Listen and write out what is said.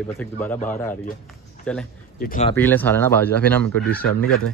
बस एक दोबारा बाहर आ रही है। चलें ये खा पी लें सारा ना बाजरा, फिर हम इनको डिस्टर्ब नहीं करते।